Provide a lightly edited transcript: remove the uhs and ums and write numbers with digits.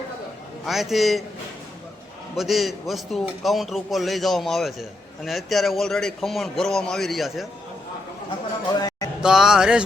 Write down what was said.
અહીંથી બધી વસ્તુ કાઉન્ટર ઉપર લઈ જવામાં આવે છે અને અત્યારે ઓલરેડી ખમણ ભરવામાં આવી રહ્યા છે. તો આ હરેશ.